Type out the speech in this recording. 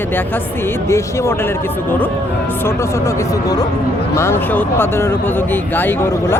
দেখাচ্ছি দেশি মডেলের কিছু গরু, ছোট ছোট কিছু গরু, মাংস উৎপাদনের উপযোগী গাই গরুগুলা।